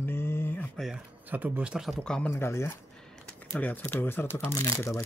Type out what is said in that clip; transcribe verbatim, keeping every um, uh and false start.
Ini apa ya? Satu booster satu common kali ya. Kita lihat satu booster satu common yang kita baca.